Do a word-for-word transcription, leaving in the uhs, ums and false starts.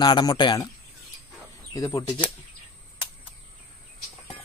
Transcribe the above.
നാടൻ മുട്ടയാണ്. ഇത് പൊട്ടിച്ച്.